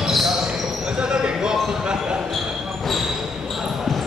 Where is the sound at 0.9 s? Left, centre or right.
Right.